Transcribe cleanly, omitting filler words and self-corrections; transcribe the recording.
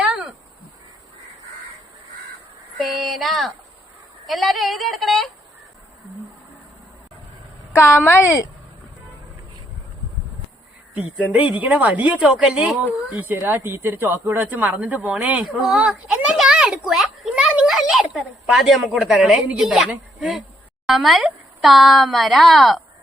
പേന. എല്ലാരും എഴുതിയെടുക്കണേ. കമൽ. ടീച്ചറിന്റെ ഇരിക്കണ വലിയ ചോക്കല്ലേ? ഈശ്വരാ, ടീച്ചർ ചോക്ക് ഇവിടെ വെച്ച് മറന്നിട്ട് പോണേ. ഓ, എന്നാ ഞാൻ എടുക്കുവേ. ഇന്നാൾ നിങ്ങളല്ലേ എടുത്തത്? പാതി നമുക്ക് കൂടെ തരണേ. എനിക്ക് തരണേ. കമൽ താമര.